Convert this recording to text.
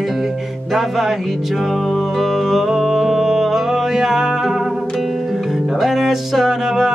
Da fai gioia, che vene e se ne va.